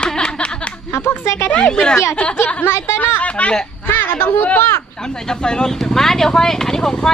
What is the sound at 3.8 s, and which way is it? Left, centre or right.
Speech, left.